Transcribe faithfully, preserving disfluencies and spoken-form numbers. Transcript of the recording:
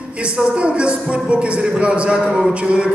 И создал Господь Бог из ребра, взятого у человека,